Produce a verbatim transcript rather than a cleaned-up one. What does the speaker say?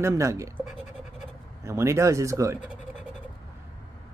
Nugget. And when he does, it's good.